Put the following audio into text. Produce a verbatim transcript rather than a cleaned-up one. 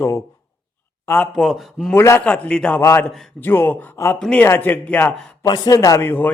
આપ મુલાકાત લીધા બાદ જો આપની આ જગ્યા પસંદ આવી હોય.